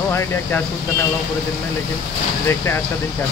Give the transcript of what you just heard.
No idea क्या shoot करने वाला हूँ पूरे दिन में, लेकिन देखते हैं आज का दिन कैसा।